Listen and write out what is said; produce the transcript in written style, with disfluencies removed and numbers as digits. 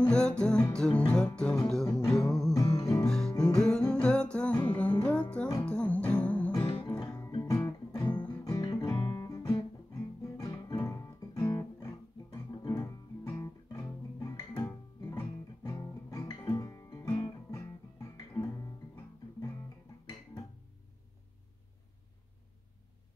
(no speech)